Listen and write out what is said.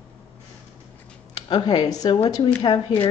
Okay, so what do we have here?